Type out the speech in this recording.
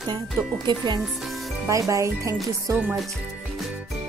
हैं। तो okay friends, bye bye, thank you so much.